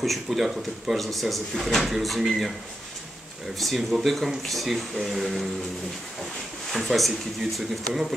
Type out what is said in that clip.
Хочу подякувати перш за все за підтримку і розуміння всім владикам, всіх конфесій, які діють сьогодні в Тернополі.